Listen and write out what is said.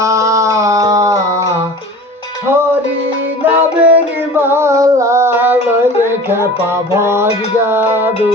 হরি নামের মালা লয়ে খেপা ভজ।